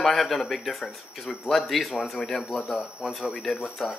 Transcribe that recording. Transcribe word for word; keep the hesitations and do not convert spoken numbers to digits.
Might have done a big difference because we bled these ones and we didn't blood the ones that we did with the